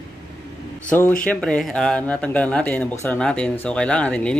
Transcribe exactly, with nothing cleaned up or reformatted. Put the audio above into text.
So, syempre, uh, natanggal natin, nabuksan na natin. So, kailangan natin linis.